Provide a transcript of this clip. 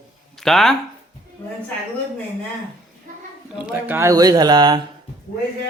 का? पण चालवत नाही ना. आता काय वय झाला? वय.